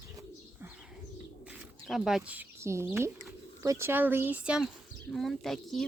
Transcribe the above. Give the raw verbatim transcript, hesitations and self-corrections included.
Кабачки почалися. Вон такі.